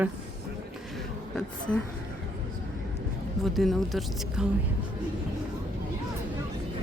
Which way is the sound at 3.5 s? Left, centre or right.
Centre.